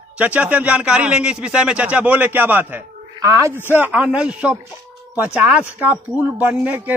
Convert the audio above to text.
चचा से हम जानकारी लेंगे इस विषय में। चचा बोले क्या बात है। आज से 1950 का पुल बनने के।